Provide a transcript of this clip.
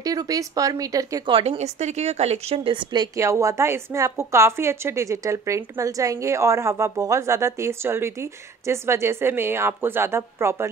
30 rupees पर metre के according इस तरीके का कलेक्शन डिस्प्ले किया हुआ था। इसमें आपको काफ़ी अच्छे डिजिटल प्रिंट मिल जाएंगे और हवा बहुत ज़्यादा तेज़ चल रही थी, जिस वजह से मैं आपको ज़्यादा प्रॉपर।